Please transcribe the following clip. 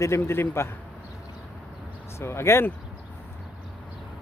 Dilim-dilim pa. So again,